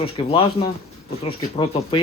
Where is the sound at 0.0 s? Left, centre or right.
Centre.